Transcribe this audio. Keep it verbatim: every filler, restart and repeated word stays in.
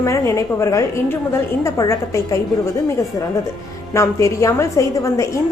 என நினைப்பவர்கள் இன்று முதல் இந்த பழக்கத்தை கைவிடுவது மிக சிறந்தது. நாம் தெரியாமல் செய்து வந்த இந்த